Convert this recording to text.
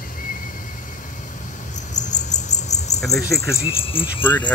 And they say because each bird